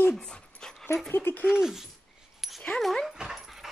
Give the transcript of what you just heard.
Kids. Let's get the kids. Come on.